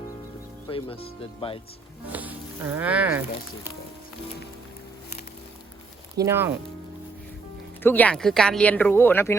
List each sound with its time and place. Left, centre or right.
0.7 s speech: centre
2.1 s speech: centre
6.2 s speech: centre
7.8 s speech: centre